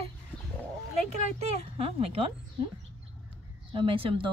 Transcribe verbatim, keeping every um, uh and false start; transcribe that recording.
លេងក្រោយផ្ទះហ៎មិនកូនមិនសុំទោ។